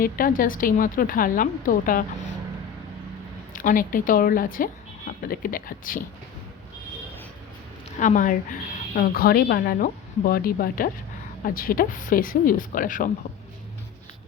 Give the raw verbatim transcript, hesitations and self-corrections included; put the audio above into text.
এটা জাস্ট এইমাত্র ঢাললাম, তো ওটা অনেকটাই তরল আছে, আপনাদেরকে দেখাচ্ছি। আমার ঘরে বানানো বডি বাটার, আর সেটা ফেসেও ইউজ করা সম্ভব।